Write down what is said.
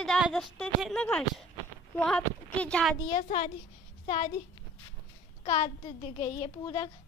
रास्ते थे ना गाइस, वहाँ की झाड़ियाँ सारी सारी काट दी गई है पूरा।